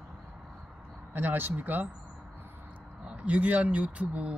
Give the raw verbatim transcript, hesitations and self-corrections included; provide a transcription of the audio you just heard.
안녕하십니까? 유기한 유튜브.